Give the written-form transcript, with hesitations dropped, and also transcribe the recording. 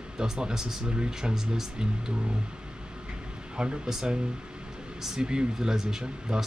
Does not necessarily translate into 100% CPU utilization. Does.